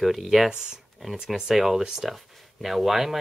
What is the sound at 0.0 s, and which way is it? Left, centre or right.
Speech, centre.